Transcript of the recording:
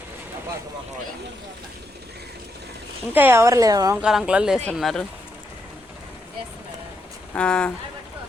ఇంకా ఎవరు లేరు, ఓంకార అంకులు వేస్తున్నారు.